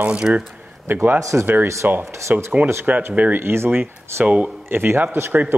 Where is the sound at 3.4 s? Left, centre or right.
Right.